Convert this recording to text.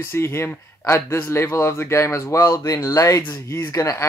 See him at this level of the game as well. Then Lades, he's going to